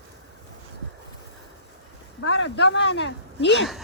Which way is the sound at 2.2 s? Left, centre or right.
Left.